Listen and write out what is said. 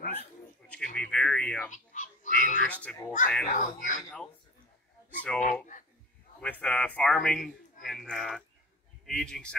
Which can be very dangerous to both animal and human health. So with farming and aging.